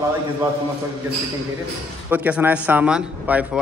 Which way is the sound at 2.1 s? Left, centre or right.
Centre.